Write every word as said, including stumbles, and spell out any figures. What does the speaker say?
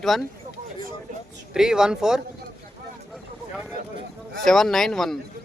One three one four seven nine one.